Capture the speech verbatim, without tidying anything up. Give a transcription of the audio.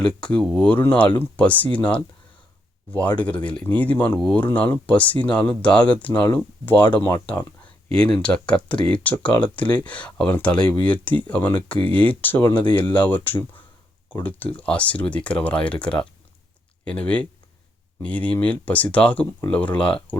ஒரு நாளும் பசியினால் வாடுகிறதில்லை. நீதிமான் ஒரு நாளும் பசியினாலும் தாகத்தினாலும் வாடமாட்டான். ஏனென்றால் கர்த்தர் ஏற்ற காலத்திலே அவன் தலை உயர்த்தி அவனுக்கு ஏற்ற வண்ணதை எல்லாவற்றையும் கொடுத்து ஆசீர்வதிக்கிறவராயிருக்கிறார். எனவே நீதி மேல் பசிதாகம் உள்ளவர்களா.